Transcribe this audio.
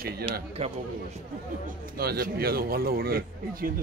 Capocroce. No, si è pigliato un pallone.